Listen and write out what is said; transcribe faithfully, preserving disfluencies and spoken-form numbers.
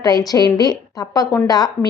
Try చేయండి. తప్పకుండా మీ.